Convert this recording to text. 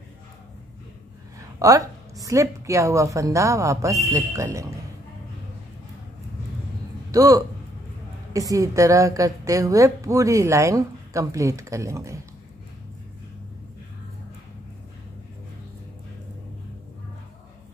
और स्लिप किया हुआ फंदा वापस स्लिप कर लेंगे। तो इसी तरह करते हुए पूरी लाइन कंप्लीट कर लेंगे।